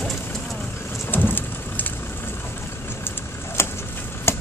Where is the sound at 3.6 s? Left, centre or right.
Left.